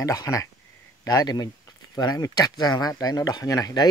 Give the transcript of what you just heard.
Đỏ này. Đấy, để mình vừa nãy mình chặt ra phát, đấy nó đỏ như này. Đấy.